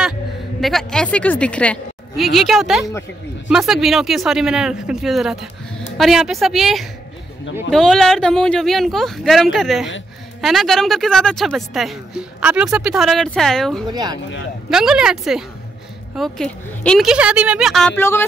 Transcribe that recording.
देखो ऐसे कुछ दिख रहे हैं। ये क्या होता है? मसक been. Okay sorry, मैंने कंफ्यूज हो रहा था। और यहाँ पे सब ये ढोल और दमू जो भी है उनको गर्म कर रहे हैं, है ना? गर्म करके ज़्यादा अच्छा बजता है। आप लोग सब पिथौरागढ़ से आए हो? गंगोलीहाट से। ओके। इनकी शादी में भी आप लोगों में।